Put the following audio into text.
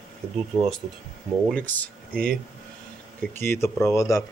Идут у нас тут Molex и какие-то провода.